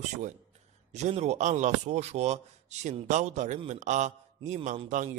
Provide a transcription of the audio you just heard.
选。正如安拉所说，信道的人们啊，你们当。